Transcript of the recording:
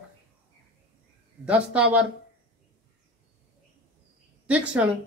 दस्तावर, तीक्ष्ण।